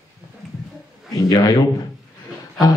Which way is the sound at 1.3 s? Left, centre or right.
Left.